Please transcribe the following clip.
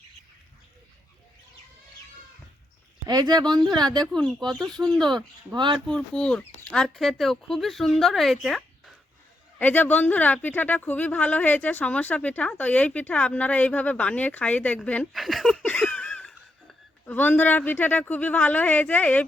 এই যে বন্ধুরা দেখুন কত সুন্দর ভরপুর পুর, আর খেতেও খুবই সুন্দর হয়েছে। এই যে বন্ধুরা পিঠাটা খুবই ভালো হয়েছে, সমস্যা পিঠা। তো এই পিঠা আপনারা এইভাবে বানিয়ে খাইয়ে দেখবেন। বন্ধুরা পিঠাটা খুবই ভালো হয়েছে। এই।